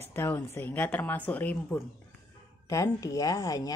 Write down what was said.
Daun, sehingga termasuk rimbun. Dan dia hanya